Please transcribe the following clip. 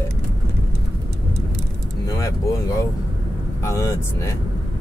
Não é boa igual a antes, né?